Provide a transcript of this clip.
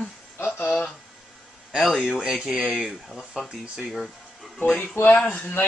Uh-oh. Eliu, aka, how the fuck do you say your Boricua?